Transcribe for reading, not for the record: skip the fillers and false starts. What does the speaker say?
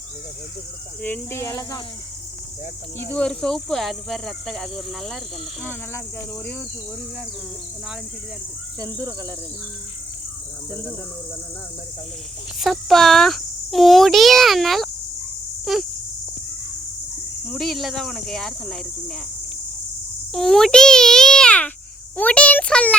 ரெண்டு இலை தான். இது ஒரு சோப்பு, அது பாரு ரத்த, அது ஒரு நல்லா இருக்கு அந்த கலர். நல்லா இருக்கு. அதுல ஒரே ஒரு இதுதான் இருக்கு, ஒரு நாலஞ்சு செடி தான் இருக்கு. செந்தூர கலர் அது. செந்தூரம். சப்பா முடியல என்னால. முடி இல்லதான் உனக்கு யார் சொன்னா இருக்குங்க? முடி முடின்னு சொல்ல.